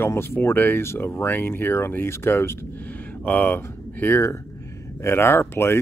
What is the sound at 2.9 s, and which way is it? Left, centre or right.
Speech, centre.